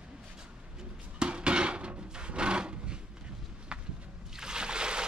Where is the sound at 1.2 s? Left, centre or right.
Right.